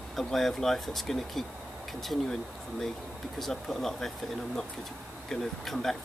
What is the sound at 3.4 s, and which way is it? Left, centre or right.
Speech, centre.